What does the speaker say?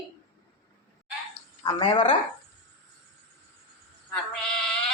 അമ്മയെ പറ.